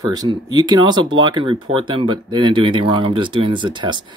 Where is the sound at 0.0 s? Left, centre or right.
Centre.